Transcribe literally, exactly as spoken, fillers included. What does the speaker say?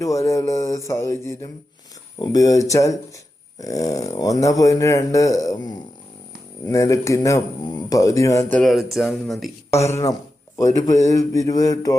പോലെയുള്ള സാഹചര്യം ഉപയോഗിച്ചാൽ ഒന്ന് പോയിൻറ്റ് രണ്ട് നിരക്കിന്റെ പകുതി മാത്രം അടച്ചാൽ മതി. കാരണം ഒരു പിരിവ്.